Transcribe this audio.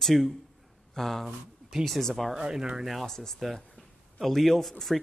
Two pieces of our analysis, the allele frequency.